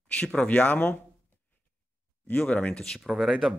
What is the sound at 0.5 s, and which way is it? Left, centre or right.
Speech, left.